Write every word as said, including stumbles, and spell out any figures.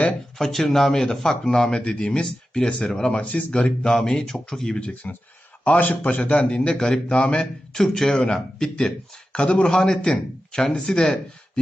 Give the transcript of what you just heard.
Fakirname ya da Fakrname dediğimiz bir eseri var ama siz Garipname'yi çok çok iyi bileceksiniz. Aşık Paşa dendiğinde Garipname, Türkçe'ye önem. Bitti. Kadı Burhanettin kendisi de